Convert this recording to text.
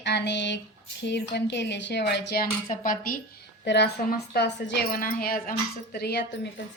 आणि खीर पण केली शेवाळ्याची आणि चपाती. तर असं मस्त असं जेवण आहे आज आमचं. तर या तुम्ही पण.